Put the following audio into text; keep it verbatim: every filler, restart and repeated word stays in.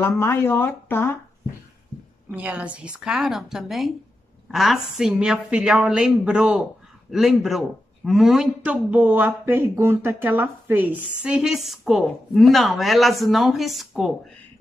Maior, tá? E elas riscaram também? Ah, sim, minha filha, ó, lembrou, lembrou. Muito boa a pergunta que ela fez. Se riscou? Não, elas não riscou.